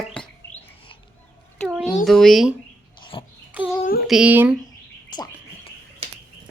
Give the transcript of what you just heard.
2, 3, 3।